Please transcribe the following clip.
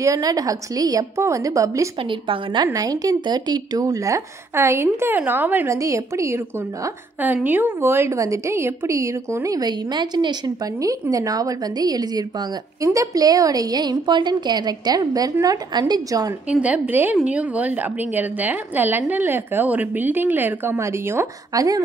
Leonard Huxley எப்போ வந்து publish பண்ணியிருப்பாங்கன்னா 1932ல். இந்த நாவல் வந்து எப்படி இருக்கும்னா நியூ வேர்ல்டு வந்துட்டு எப்படி இருக்கும்னு இவ இமேஜினேஷன் பண்ணி இந்த நாவல் வந்து எழுதியிருப்பாங்க. இந்த பிளேயோடைய important character Bernard and John. இந்த brave new world அப்படிங்கிறத லண்டனில் இருக்க ஒரு பில்டிங்கில் இருக்க மாதிரியும் அதே